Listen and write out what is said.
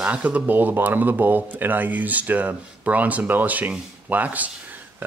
Back of the bowl, the bottom of the bowl, and I used bronze embellishing wax.